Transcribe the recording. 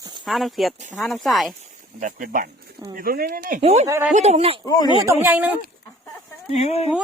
หาน้ำเขียด หาน้ำทราย แบบพื้นบ้าน นี่ตรงนี้ นี่ นี่ อุ้ย อุ้ย ตัวใหญ่ อุ้ย ตัวใหญ่หนึ่ง นี่